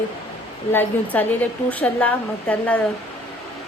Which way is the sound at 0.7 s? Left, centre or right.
Centre.